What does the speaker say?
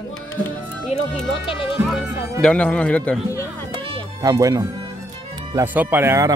Y los jilotes le dieron buen sabor. ¿De dónde son los jilotes? Miguel Jarrilla. Tan buenos. La sopa le agarra.